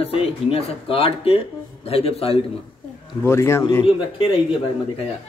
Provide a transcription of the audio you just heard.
से हियाँ सब काट के धई देब साइड में। बोरिया में। बोरिया में रखे रही दिए बैग में, देखा यार।